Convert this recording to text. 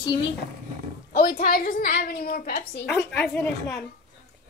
See me? Oh wait, Tyler doesn't have any more Pepsi. I finished mine.